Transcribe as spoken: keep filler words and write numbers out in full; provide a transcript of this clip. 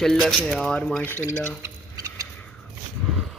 माशाल्लाह से यार, माशाल्लाह।